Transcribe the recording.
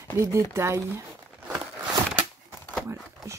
Les détails. Voilà.